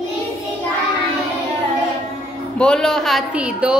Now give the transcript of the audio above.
बोलो हाथी दो।